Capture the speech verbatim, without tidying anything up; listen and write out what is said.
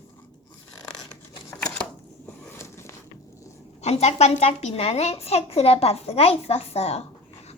반짝반짝 빛나는 새 크레파스가 있었어요.